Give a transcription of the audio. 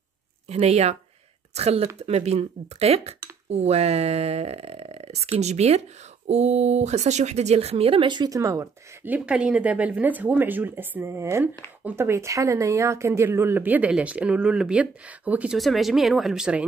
هنايا تخلط ما بين الدقيق و سكينجبير و sachet وحده ديال الخميره مع شوية الماء ورد. اللي بقى لينا دابا البنات هو معجون الأسنان، وبطبيعة الحال انايا كندير اللون الأبيض. علاش؟ لأنه اللون الأبيض هو كيتواتى مع جميع أنواع البشرة.